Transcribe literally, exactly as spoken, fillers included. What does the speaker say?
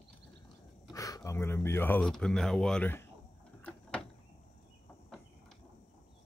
I'm gonna be all up in that water.